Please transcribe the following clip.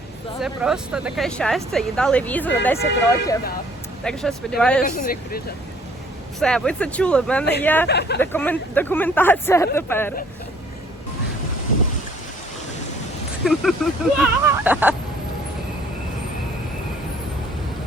Це просто таке щастя, і дали візу на 10 років. Так що сподіваюся, Кожен рік приїжджати. Все, ви це чули, в мене є документація тепер.